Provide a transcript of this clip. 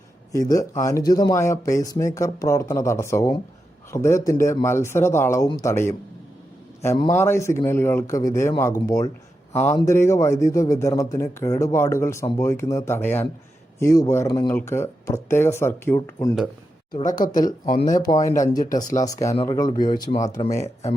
ഇത് അനുചിതമായ പേസ്മേക്കർ പ്രവർത്തന തടസ്സവും ഹൃദയത്തിൻ്റെ മത്സരതാളവും തടയും. MRI സിഗ്നലുകൾക്ക് വിധേയമാകുമ്പോൾ ആന്തരിക വൈദ്യുത വിതരണത്തിന് കേടുപാടുകൾ സംഭവിക്കുന്നത് തടയാൻ ഈ ഉപകരണങ്ങൾക്ക് പ്രത്യേക സർക്യൂട്ട് ഉണ്ട്. തുടക്കത്തിൽ 1.5 ടെസ്ല സ്കാനറുകൾ ഉപയോഗിച്ച് മാത്രമേ.